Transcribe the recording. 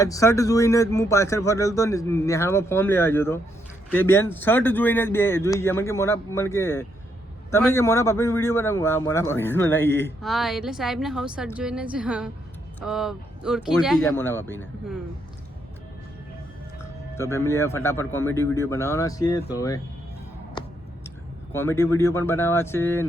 Shirt જોઈને જ હું પાછળ ફરેલો તો ને નિહાળમાં ફોર્મ લેવા ગયો હતો, તે બેન શર્ટ જોઈને જ બે જોઈ ગયા. મને કે મોના, મને કે તમે કે મોના ભાભીનો વિડીયો બનાવું. હા, મોના ભાભીને બનાવીએ. હા, એટલે સાહેબને હવે શર્ટ જોઈને જ ઓળખી જાય. ઓળખી જાય મોના ભાભીને. તો ફેમિલી, હવે ફટાફટ કોમેડી વિડીયો બનાવવાના છીએ. તો હવે કોમેડી વિડીયો પણ બનાવવા છે.